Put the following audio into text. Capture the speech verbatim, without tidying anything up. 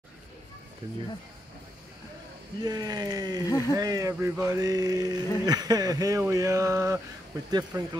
Can you? Yay! Hey everybody! Here we are with different.